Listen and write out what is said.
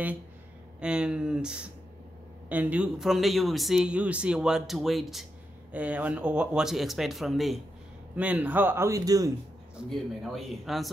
And you from there you will see what to wait on or what to expect from there. Man, how are you doing? I'm good, man. How are you? I'm so